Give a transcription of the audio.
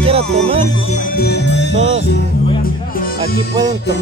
Quiera tomar, todos aquí pueden tomar.